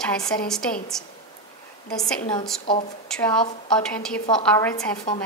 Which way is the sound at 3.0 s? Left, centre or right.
Centre.